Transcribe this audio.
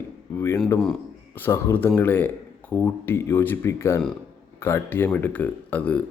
വീണ്ടും സൗഹൃദങ്ങളെ കൂട്ടി യോജിപ്പിക്കാൻ കാട്ടിയ മിടുക്ക് അത്.